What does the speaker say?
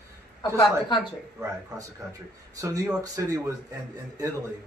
Across the country. Right, across the country. So New York City was, and Italy.